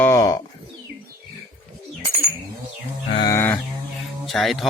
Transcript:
ใช้ท่อ